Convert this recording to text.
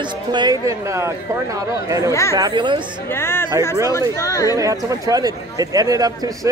Played in Coronado, and it was fabulous. Yes, I really, really had so much fun. It ended up too soon.